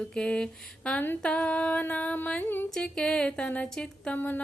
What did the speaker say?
అంతా నా మంచికే తన చిత్తమున.